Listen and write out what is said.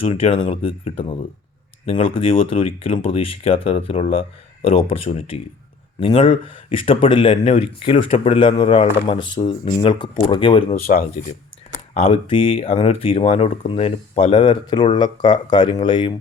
ഓപ്പർച്യൂണിറ്റിയാണ് നിങ്ങൾക്ക് കിട്ടുന്നത്. നിങ്ങൾക്ക് ജീവിതത്തിൽ ഒരിക്കലും പ്രതീക്ഷിക്കാത്ത തരത്തിലുള്ള ഒരു ഓപ്പർച്യൂണിറ്റി. നിങ്ങൾ ഇഷ്ടപ്പെടില്ല, എന്നെ ഒരിക്കലും ഇഷ്ടപ്പെടില്ല എന്നൊരാളുടെ മനസ്സ് നിങ്ങൾക്ക് പുറകെ വരുന്നൊരു സാഹചര്യം. ആ വ്യക്തി അങ്ങനെ ഒരു തീരുമാനം എടുക്കുന്നതിന് പലതരത്തിലുള്ള കാര്യങ്ങളെയും.